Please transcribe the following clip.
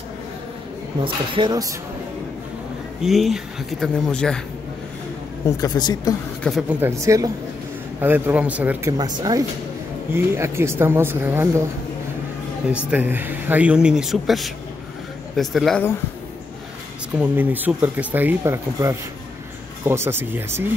Más cajeros. Y aquí tenemos ya un cafecito, Café Punta del Cielo. Adentro vamos a ver qué más hay. Y aquí estamos grabando. Hay un mini super de este lado. Es como un mini super que está ahí para comprar cosas y así.